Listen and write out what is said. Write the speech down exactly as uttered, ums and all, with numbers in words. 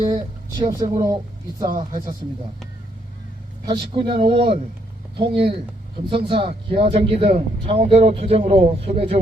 취업생으로 입사하셨습니다. 팔십구 년 오월 통일, 금성사, 기아전기 등 창원대로 투쟁으로 수배 중.